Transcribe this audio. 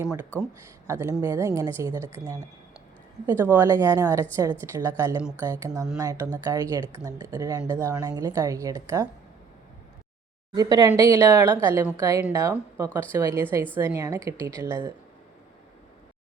എടുക്കും. അതിലും ഭേദം ഇങ്ങനെ ചെയ്തെടുക്കുന്നതാണ്. അപ്പോൾ ഇതുപോലെ ഞാൻ ഉരച്ചെടുത്തിട്ടുള്ള കല്ലുമ്മക്കായൊക്കെ നന്നായിട്ടൊന്ന് കഴുകിയെടുക്കുന്നുണ്ട്. ഒരു 2 തവണയെങ്കിലും കഴുകിയെടുക്കുക. ഇതിപ്പോൾ 2 കിലോയോളം കല്ലുമ്മക്കായ ഉണ്ടാവും. ഇപ്പോൾ കുറച്ച് വലിയ സൈസ് തന്നെയാണ് കിട്ടിയിട്ടുള്ളത്.